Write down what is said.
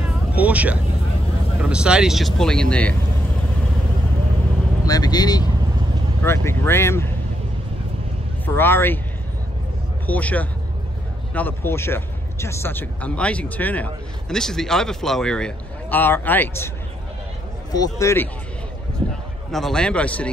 Porsche. Got a Mercedes just pulling in there. Lamborghini, great big Ram, Ferrari, Porsche, another Porsche. Just such an amazing turnout. And this is the overflow area, R8, 430. Another Lambo sitting.